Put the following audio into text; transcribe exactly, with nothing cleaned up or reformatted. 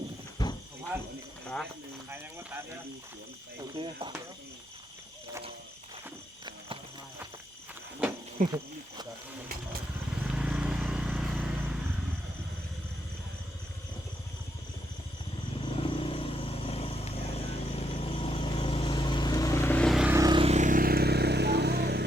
ฮะ ยังมาตัดนะ โอเค